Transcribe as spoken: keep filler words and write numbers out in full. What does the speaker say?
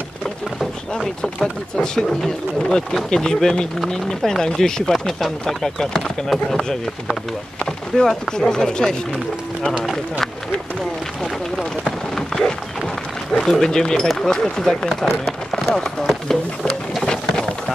Ja tu przynajmniej co dwa dni, co trzy dni jeżdżę. Bo kiedyś byłem i nie, nie pamiętam, gdzieś właśnie tam taka kapliczka na, na drzewie chyba była. Była tylko drogę wcześniej. Aha, to tam. No, tamta droga. A tu będziemy jechać prosto czy zakręcamy? Prosto. O,